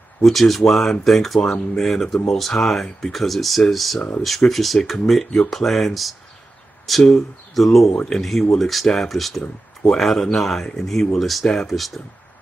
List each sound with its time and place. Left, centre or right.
0.2 s speech: centre
7.9 s speech: left
8.2 s speech: centre